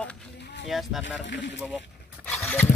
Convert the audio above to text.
Ya standar terus dibobok. Dari